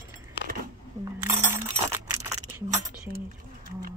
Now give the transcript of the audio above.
보면은 김치.